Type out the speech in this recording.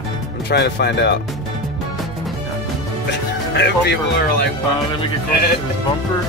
I'm trying to find out. People are like, let me get close to this bumper.